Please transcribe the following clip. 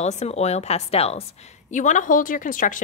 As some oil pastels. You want to hold your construction